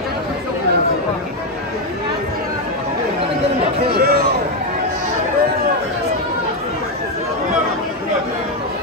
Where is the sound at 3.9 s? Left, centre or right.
Right.